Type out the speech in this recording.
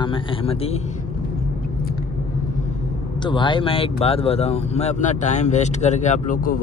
नाम है अहमदी। तो भाई मैं एक बात बताऊं, मैं अपना टाइम वेस्ट करके आप लोग को।